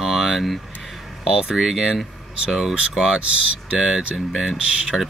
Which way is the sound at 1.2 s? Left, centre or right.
Centre.